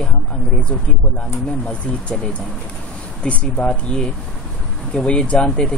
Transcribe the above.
हम अंग्रेज़ों की ग़ुलामी में मज़ीद चले जाएंगे। तीसरी बात ये कि वो ये जानते थे।